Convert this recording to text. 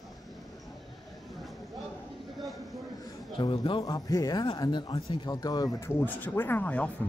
So we'll go up here, and then I think I'll go over towards where I often